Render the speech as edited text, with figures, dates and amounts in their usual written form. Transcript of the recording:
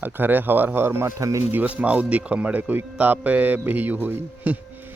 આ ઘરે હવાર હવારમાં ઠંડીના દિવસમાં આવું જ દેખવા મળે, કોઈક તાપે બેહ્યું હોય.